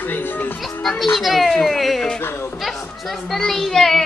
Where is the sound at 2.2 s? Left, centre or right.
Left.